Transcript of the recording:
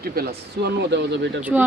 Plus 54 দেওয়া যাবে এটার।